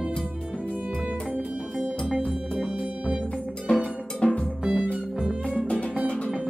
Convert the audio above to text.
(no speech)